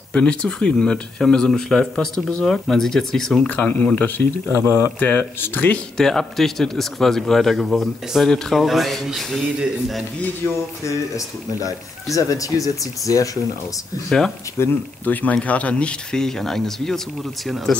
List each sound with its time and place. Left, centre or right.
0.1 s speech: centre
3.4 s speech: left
4.5 s speech: left
5.0 s speech: left
5.9 s speech: centre
10.9 s speech: left
15.0 s speech: left; by 17.0 s centre